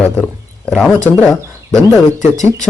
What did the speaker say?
ರಾಮಚಂದ್ರ ಬಂದ ವ್ಯಕ್ತಿಯ ತೀಕ್ಷ್ಣ.